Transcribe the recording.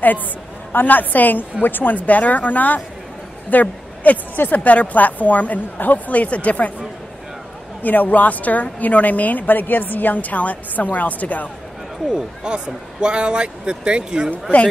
I'm not saying which one's better or not. It's just a better platform, and hopefully it's a different, roster, you know what I mean? But it gives young talent somewhere else to go. Cool. Awesome. Well, I'd like to thank you for